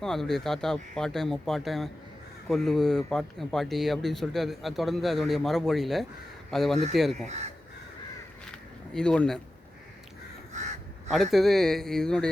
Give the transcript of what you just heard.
அதனுடைய தாத்தா, பாட்டன், முப்பாட்டன், கொள்ளு பாட்டி அப்படின்னு சொல்லிட்டு அது தொடர்ந்து அதனுடைய மரபு வழியில் அது வந்துகிட்டே இருக்கும். இது ஒன்று. அடுத்தது இதனுடைய.